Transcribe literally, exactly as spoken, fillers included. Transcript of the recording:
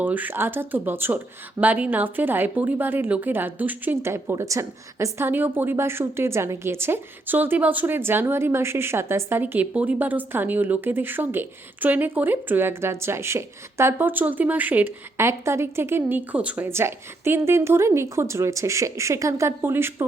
বয়স আটাত্তর বছর। বাড়ি না ফেরায় পরিবারের লোকেরা দুশ্চিন্তায় পড়েছেন। স্থানীয় পরিবার সূত্রে জানা গিয়েছে, চলতি বছরের জানুয়ারি মাসের সাতাশ তারিখে পরিবার ও স্থানীয় লোকেদের সঙ্গে ট্রেনে করে প্রয়াগরাজ যায় সে। তারপর চলতি মাসের এক তারিখ থেকে নিখোঁজ হয়ে যায়। তিন দিন ধরে নিখোঁজ রয়েছে সে। সেখানকার পুলিশ।